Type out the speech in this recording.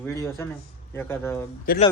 Video છે ને એકાદ કેટલા.